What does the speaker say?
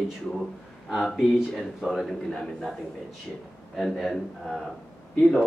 Medyo beige and floral yung ginamit nating bedsheet. And then, pillow.